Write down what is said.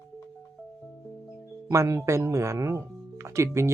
มันเป็นเหมือน จิตวิญ